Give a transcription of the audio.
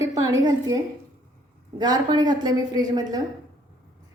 पाणी घालते, गार पाणी घातलं मी फ्रीजमधलं.